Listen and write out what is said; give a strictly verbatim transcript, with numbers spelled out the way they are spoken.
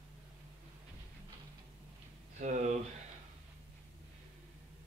So.